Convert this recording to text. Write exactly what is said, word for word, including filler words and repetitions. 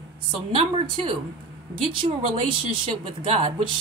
So number two, get you a relationship with God, which